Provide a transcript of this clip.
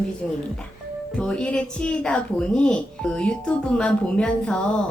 준비 중입니다. 또 일에 치이다 보니 유튜브만 보면서.